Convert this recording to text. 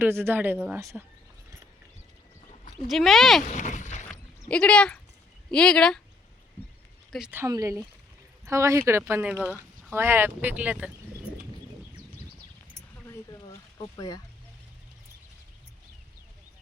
झाड आहे बघा असं. जिमे, इकडे या, ये इकडं. कशी थांबलेली. हो का, इकडं पण आहे बघा. हो, ह्या पिकल्या तर. हो का, इकडं बघा पपया.